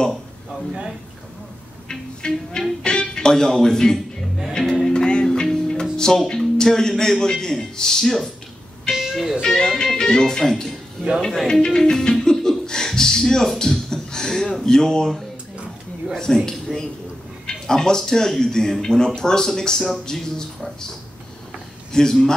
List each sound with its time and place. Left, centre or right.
1.9 s music: centre
2.8 s speech: centre
4.8 s music: centre
7.0 s speech: centre
8.9 s music: centre
9.4 s speech: centre
13.6 s a sound: centre
14.6 s speech: centre
21.9 s speech: centre